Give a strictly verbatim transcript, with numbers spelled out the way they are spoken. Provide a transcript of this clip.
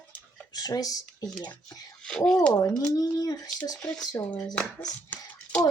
Щось є. О, ні-ні-ні, все спрацьовує зараз. О,